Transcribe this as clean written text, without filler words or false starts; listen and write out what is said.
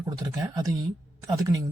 கொடுத்துருக்கேன். அதுக்கு நீங்கள்.